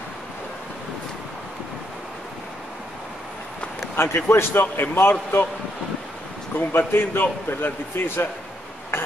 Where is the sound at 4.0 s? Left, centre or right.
Left.